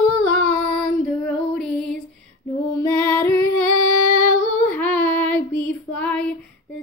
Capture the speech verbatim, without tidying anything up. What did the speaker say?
Long the road is, no matter how high we fly. The